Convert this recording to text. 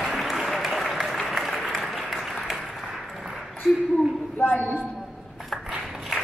Tupu Vai.